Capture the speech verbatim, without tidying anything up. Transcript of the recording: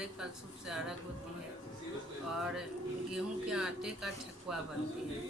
कलसूप से अर्घ होती है और गेहूं के आटे का ठेकुआ बनती है।